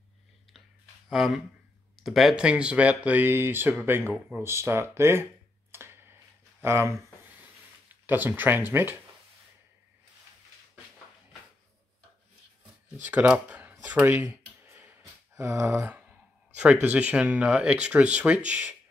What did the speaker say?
The bad things about the Super Bengal, we'll start there. Doesn't transmit. It's got up three position extra switch.